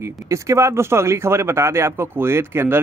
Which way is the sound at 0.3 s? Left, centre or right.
Right.